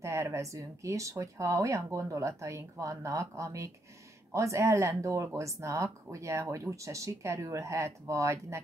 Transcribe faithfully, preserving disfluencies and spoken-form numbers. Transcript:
Tervezünk is, hogyha olyan gondolataink vannak, amik az ellen dolgoznak, ugye, hogy úgyse sikerülhet, vagy